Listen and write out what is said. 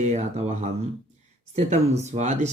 అతవహం స్థితం.